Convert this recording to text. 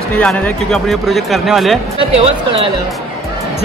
नहीं जाने दें, क्योंकि अपने ये प्रोजेक्ट करने वाले हैं। तेव्हाच कळालं.